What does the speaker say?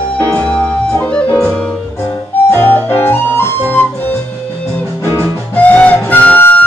(no speech)